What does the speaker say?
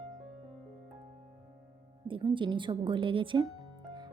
দেখুন চিনি সব গলে গেছে।